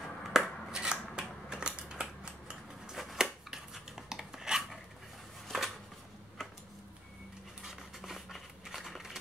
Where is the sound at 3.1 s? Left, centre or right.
Centre.